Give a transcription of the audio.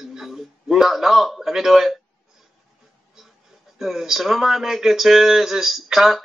No, let me do it. Super Mario Maker 2 is